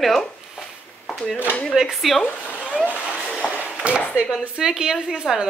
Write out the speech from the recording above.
No. ¿Pudieron ver mi reacción? Cuando estuve aquí, yo no sé qué estaba hablando.